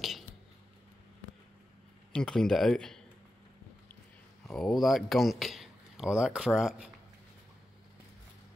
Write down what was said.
And cleaned it out. All that gunk, all that crap.